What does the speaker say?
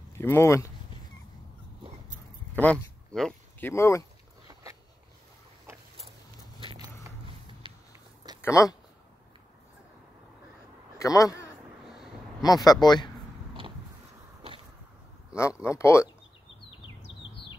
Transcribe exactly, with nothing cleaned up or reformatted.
Keep moving. Come on. Nope. Keep moving. Come on. Come on. Come on, fat boy. No, don't pull it.